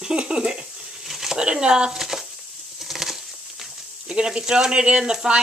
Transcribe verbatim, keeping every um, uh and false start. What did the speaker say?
But enough. You're gonna be throwing it in the frying.